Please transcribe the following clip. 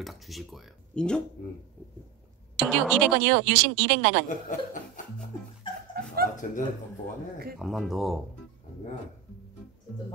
딱 주실 거예요. 인정? 응. 종규 200원이요. 유신 200만원. 아, 전전 똑똑하네. 반만 더. 아니야.